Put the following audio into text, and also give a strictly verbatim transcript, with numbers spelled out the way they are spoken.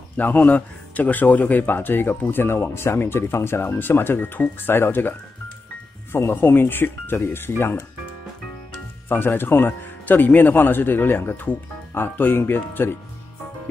然后呢，这个时候就可以把这个部件呢往下面这里放下来。我们先把这个凸塞到这个缝的后面去，这里也是一样的。放下来之后呢，这里面的话呢是这里有两个凸啊，对应边这里。